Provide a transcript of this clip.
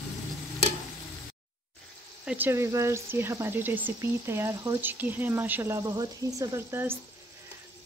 अच्छा व्यूअर्स, ये हमारी रेसिपी तैयार हो चुकी है माशाल्लाह, बहुत ही ज़बरदस्त।